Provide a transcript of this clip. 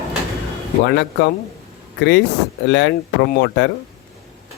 வணக்கம், Greece land promoter.